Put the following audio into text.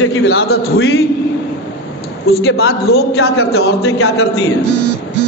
की विलादत हुई, उसके बाद लोग क्या करते हैं, औरतें क्या करती हैं?